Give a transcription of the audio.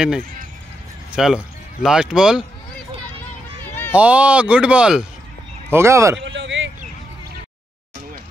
नहीं, चलो last ball. ओ good ball हो गया ओवर।